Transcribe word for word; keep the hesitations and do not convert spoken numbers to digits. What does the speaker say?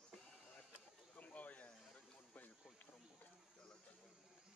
កុំអោយដូចមុនពេកខូចក្រុម។